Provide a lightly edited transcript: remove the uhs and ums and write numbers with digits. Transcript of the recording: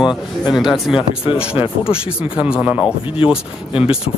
In den 13 Megapixel schnell Fotos schießen können, sondern auch Videos in bis zu